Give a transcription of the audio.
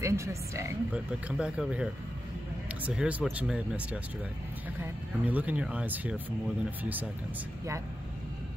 Interesting. But come back over here. So here's what you may have missed yesterday. Okay. When you look in your eyes here for more than a few seconds. Yeah.